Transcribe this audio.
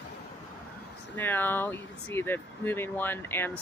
So now you can see the moving one and the